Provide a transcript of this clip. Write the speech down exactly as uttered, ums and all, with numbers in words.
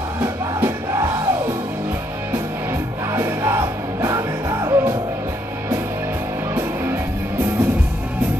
Now you know. Now you know. Now you know.